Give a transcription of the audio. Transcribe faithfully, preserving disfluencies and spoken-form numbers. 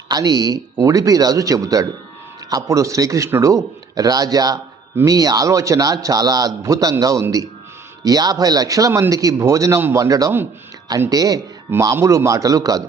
అని ఉడిపి రాజు చెబుతాడు. అప్పుడు శ్రీకృష్ణుడు, రాజా, మీ ఆలోచన చాలా అద్భుతంగా ఉంది. యాభై లక్షల మందికి భోజనం వండడం అంటే మామూలు మాటలు కాదు.